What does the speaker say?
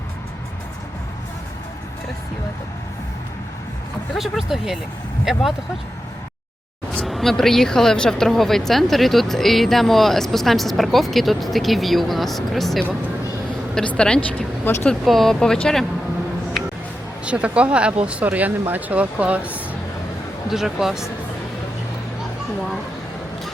Красиво тут. Я хочу просто гелік. Я багато хочу. Ми приїхали вже в торговий центр і тут йдемо, спускаємося з парковки, і тут такий view у нас. Красиво. Ресторанчики. Може, тут по вечеря? Ще такого Apple Store я не бачила. Клас. Дуже класно. Вау.